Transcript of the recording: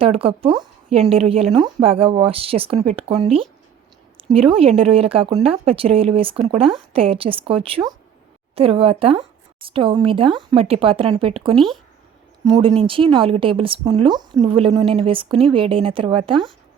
3 cup ఎండి రొయ్యలను బాగా wash చేసుకుని పెట్టుకోండి. మీరు ఎండు రొయ్యలు కాకుండా పచ్చి రొయ్యలు వేసుకుని కూడా తయారు చేసుకోవచ్చు. తరువాత స్టవ్ మీద మట్టి పాత్రను పెట్టుకుని 3 నుంచి 4 టేబుల్ స్పూన్లు నువ్వుల నూనెను వేసుకుని వేడైన తర్వాత.